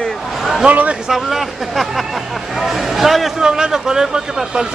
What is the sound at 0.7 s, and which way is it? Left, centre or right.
Speech, right.